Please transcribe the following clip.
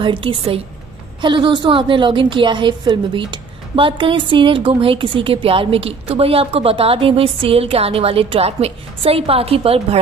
भड़की सई। हेलो दोस्तों, आपने लॉगिन किया है फिल्म बीट। बात करें सीरियल गुम है किसी के प्यार में की, तो भाई आपको बता दें भाई सीरियल के आने वाले ट्रैक में सई पाखी पर।